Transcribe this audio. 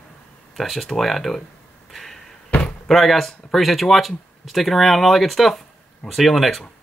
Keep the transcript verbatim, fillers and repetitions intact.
That's just the way I do it. But all right, guys, appreciate you watching, sticking around and all that good stuff. We'll see you on the next one.